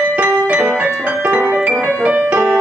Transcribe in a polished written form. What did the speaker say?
(no speech)